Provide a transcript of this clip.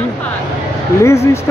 Liso.